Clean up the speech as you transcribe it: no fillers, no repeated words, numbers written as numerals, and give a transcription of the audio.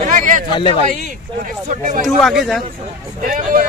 Hello भाई, तू आगे जा।